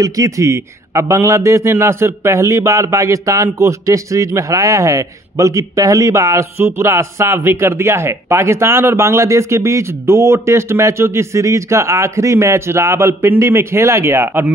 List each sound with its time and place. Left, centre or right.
0.0 s a man's voice: right